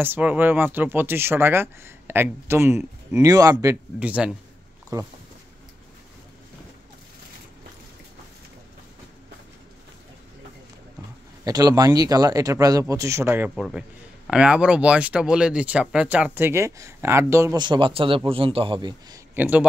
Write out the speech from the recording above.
পড়বে মাত্র 2500 টাকা, একদম new update design. খোলো। এটা হলো বাঙ্গি কালার, এটার প্রাইসও 2500 টাকায় পড়বে। আমি আবারও বয়সটা বলে দিচ্ছি, আপনার 4 থেকে 8-10 বছর বাচ্চাদের পর্যন্ত হবে, কিন্তু।